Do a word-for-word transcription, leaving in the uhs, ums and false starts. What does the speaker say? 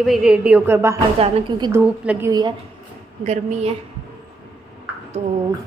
भाई रेडी होकर बाहर जाना, क्योंकि धूप लगी हुई है, गर्मी है। तो।